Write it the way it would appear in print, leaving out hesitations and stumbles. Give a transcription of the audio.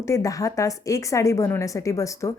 ते 10 तास एक साडी बनवण्यासाठी बसतो.